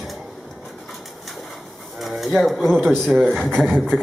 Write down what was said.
Я, ну, то есть, как